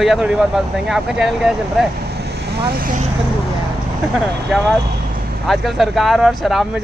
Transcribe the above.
भैया थोड़ी बहुत बात बताएंगे, आपका चैनल क्या चल रहा है? हमारा चैनल बंद हो गया है आज। क्या बात, आजकल सरकार और शराब में।